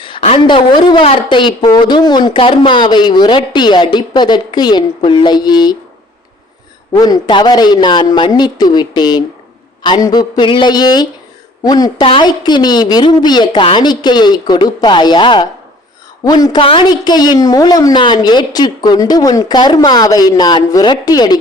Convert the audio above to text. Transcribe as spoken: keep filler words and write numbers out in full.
அந்த ஒரு வார்த்தை போதும் உன் கர்மாவை விரட்டி அடிப்பதற்கு. என் பிள்ளையே, உன் தவறை நான் மன்னித்து விட்டேன். அன்பு பிள்ளையே, உன் தாய்க்கு நீ விரும்பிய காணிக்கையை கொடுப்பாயா? உன் காணிக்கையின் மூலம் நான் ஏற்றுக்கொண்டு உன் கர்மாவை நான் விரட்டி அடி.